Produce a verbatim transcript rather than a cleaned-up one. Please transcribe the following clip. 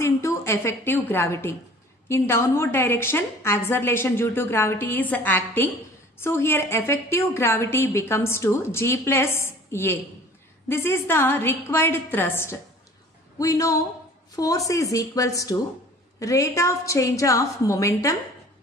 Into effective gravity. In downward direction, acceleration due to gravity is acting. So here effective gravity becomes to G plus A. This is the required thrust. We know force is equals to rate of change of momentum.